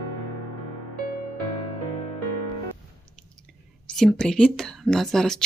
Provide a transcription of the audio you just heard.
Всім привіт! У нас зараз